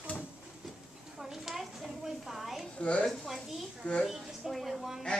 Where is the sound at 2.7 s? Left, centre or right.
Left.